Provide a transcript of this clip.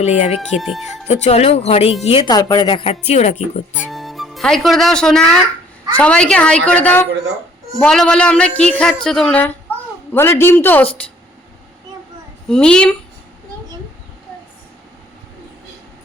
চলে যাবে খেতে। তো চলো ঘরে গিয়ে তারপরে দেখাচ্ছি ওরা কি করছে। হাই করে দাও সোনা, সবাইকে হাই করে দাও। বলো বলো আমরা কি খাচ্ছ তোমরা, বলো ডিম টোস্ট। মিম।